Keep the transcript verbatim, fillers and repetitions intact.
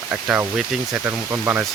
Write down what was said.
একটা ওয়েটিং সেটের মতন বানাইছে।